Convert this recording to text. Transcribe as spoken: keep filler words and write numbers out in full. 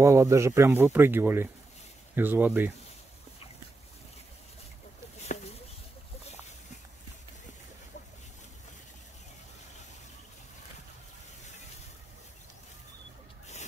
Бывало, даже прям выпрыгивали из воды.